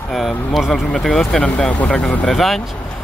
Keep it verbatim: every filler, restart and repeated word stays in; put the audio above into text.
Eh, molts dels investigadors tenen contractes de tres anys.